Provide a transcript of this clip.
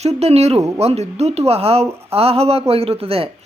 ಶುದ್ಧ ನೀರು ಒಂದು ವಿದ್ಯುತ್ ಅವಾಹಕವಾಗಿರುತ್ತದೆ.